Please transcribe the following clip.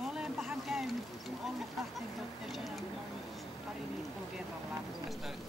Olenpahan käynyt, ollut kahteen otteeseen noin pari viikkoa kerrallaan.